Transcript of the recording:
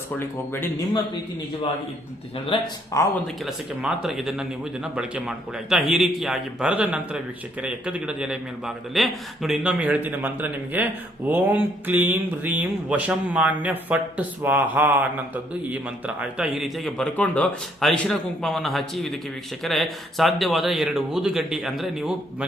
ಬಳಸ್ಕೊಳ್ಳಿಕ್ಕೆ ಹೋಗಬೇಡಿ. ನಿಮ್ಮ ಪ್ರೀತಿ ನಿಜವಾಗಿ ಇದ್ದಂತ ಹೇಳಿದ್ರೆ ಆ ಒಂದು ಕೆಲಸಕ್ಕೆ ಮಾತ್ರ ಇದನ್ನ ನೀವು ಬಳಕೆ ಮಾಡ್ಕೊಳ್ಳಿ, ಆಯ್ತಾ? ಈ ರೀತಿಯಾಗಿ ಬರೆದ ನಂತರ ವೀಕ್ಷಕರೇ, ಎಕ್ಕದ ಗಿಡದ ಎಲೆ ಮೇಲ್ಭಾಗದಲ್ಲಿ ನೋಡಿ, ಇನ್ನೊಮ್ಮೆ ಹೇಳ್ತೀನಿ ಮಂತ್ರ ನಿಮಗೆ. ಓಂ ಕ್ಲೀಂ ರೀಂ ವಶಂ ಮಾನ್ಯ ಫಟ್ ಸ್ವಾಹ ಅನ್ನಂಥದ್ದು ಈ ಮಂತ್ರ, ಆಯ್ತಾ? ಈ ರೀತಿಯಾಗಿ ಬರ್ಕೊಂಡು ಅರಿಶಿನ ಕುಂಕುಮವನ್ನು ಹಚ್ಚಿ ಇದಕ್ಕೆ ವೀಕ್ಷಕರೇ, ಸಾಧ್ಯವಾದರೆ ಎರಡು ಊದುಗಡ್ಡಿ, ಅಂದ್ರೆ ನೀವು.